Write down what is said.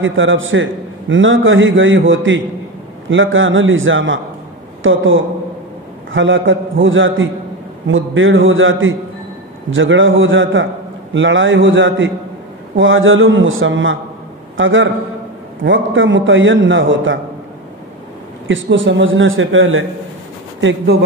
की तरफ से न कही गई होती, लकान लिजामा, तो हलाकत हो जाती, मुठभेड़ हो जाती, झगड़ा हो जाता, लड़ाई हो जाती। व अजलुम मुसम्मा, अगर वक्त मुतय्यन न होता। इसको समझने से पहले एक दो।